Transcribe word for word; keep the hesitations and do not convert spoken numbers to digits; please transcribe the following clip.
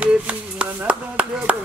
Mwana.